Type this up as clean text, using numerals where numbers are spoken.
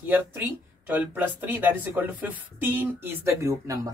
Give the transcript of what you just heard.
Here 3, 12 plus 3, that is equal to 15 is the group number.